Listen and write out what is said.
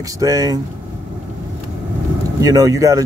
Next thing, you got to